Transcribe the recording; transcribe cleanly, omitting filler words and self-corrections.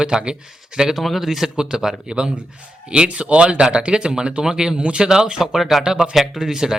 থাকে সেটাকে তোমরা কিন্তু রিসেট করতে পারবে। এবং it's all data, ঠিক আছে, মানে তোমাকে মুছে দাও সব কটা ডাটা বা ফ্যাক্টরি রিসেট।